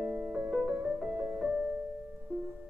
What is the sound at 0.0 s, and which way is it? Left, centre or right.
Music, right.